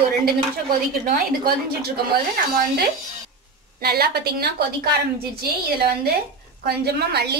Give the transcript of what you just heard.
ஒரு 2 நிமிஷம் கொதிக்கட்டும். இது கொதிஞ்சிட்டு இருக்கும்போது நம்ம வந்து நல்லா பார்த்தீங்கன்னா கொதிக்க ஆரம்பிச்சிருச்சு. இதில் வந்து கொஞ்சமாக மல்லி.